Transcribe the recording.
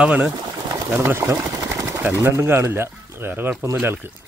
ആണ് അതാണ് പ്രശ്നം. കണ്ണണ്ടും കാണില്ല, വേറെ കുഴപ്പമൊന്നുമില്ല ആൾക്ക്.